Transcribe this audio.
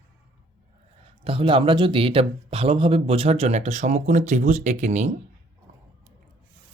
তাহলে আমরা যদি এটা ভালোভাবে বোঝার জন্য একটা সমকোণী ত্রিভুজ এঁকে নিই।